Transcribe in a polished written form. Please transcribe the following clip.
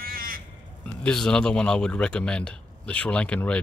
This is another one I would recommend, the Sri Lankan Red.